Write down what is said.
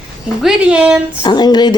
Ingredients! Ang ingredients.